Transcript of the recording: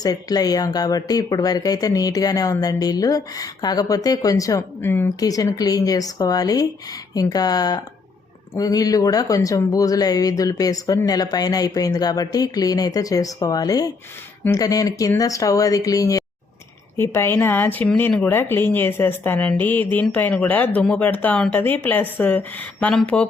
Settle అయ్యాం కాబట్టి ఇప్పుడు వరకు అయితే నీట్గానే ఉందండి ఇల్లు. కాకపోతే కొంచెం కిచెన్ క్లీన్ చేసుకోవాలి. ఇంకా ఇల్లు కూడా కొంచెం బూజులు అవి దులిపేసుకొని నెల పైన అయిపోయింది కాబట్టి క్లీన్ అయితే చేసుకోవాలి. ఇంకా నేను కింద స్టవ్ అది క్లీన్ ఈ పైన చిమ్నీని కూడా క్లీన్ చేసేస్తానండి. దీనిపైన కూడా దుమ్ము పెడతా ఉంటుంది. ప్లస్ మనం పోపు.